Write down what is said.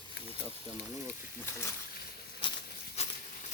Kita manu.